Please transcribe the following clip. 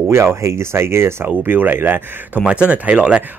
有氣勢嘅一隻手錶嚟呢，同埋真係睇落呢。